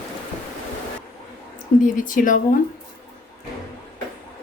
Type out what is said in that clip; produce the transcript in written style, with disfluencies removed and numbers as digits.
দিয়ে দিচ্ছি লবণ।